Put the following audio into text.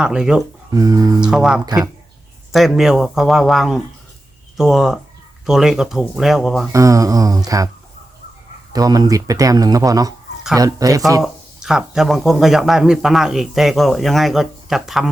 ากเลยเยอะ อืม เขาว่า ครับ ผิดแต้มเดียวเขาว่าวางตัวเลขก็ถูกแล้วเขาว่า เออเออครับ แต่ว่ามันหวิดไปแต้มหนึ่งนะพ่อเนาะ ครับ แล้ว แต่ก็ครับ แต่บางคนก็อยากได้มีดปะนาคอีก แต่ก็ยังไงก็จะทำ